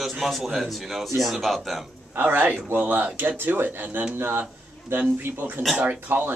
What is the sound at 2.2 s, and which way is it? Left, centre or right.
Speech, right.